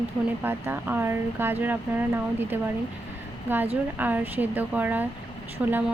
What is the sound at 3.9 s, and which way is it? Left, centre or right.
Speech, centre.